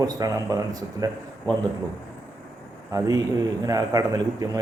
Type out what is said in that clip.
പോസ്റ്ററാണ് 50-ാം ദിവസത്തിന്റെ വന്നിട്ടുള്ളൂ. അത് ഇങ്ങനെ കടന്നൽ കുത്തിയ.